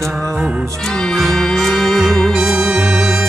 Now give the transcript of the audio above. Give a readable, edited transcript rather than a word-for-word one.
จ้าชู้